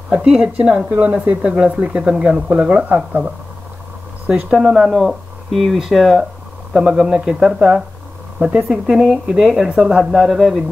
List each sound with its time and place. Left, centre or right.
0.1 s speech: centre
4.3 s speech: centre
6.7 s speech: centre